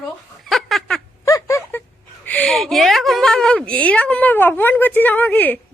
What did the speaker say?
এরকম ভাবে অপমান করছিস আমাকে।